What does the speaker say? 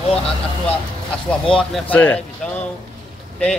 A sua moto, né? Faz a revisão. Tem,